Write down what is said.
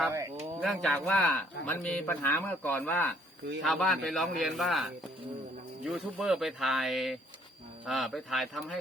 เนื่องจากว่ามันมีปัญหาเมื่อก่อนว่า ชาวบ้านไปร้องเรียนว่า ยูทูบเบอร์ไปถ่ายทำให้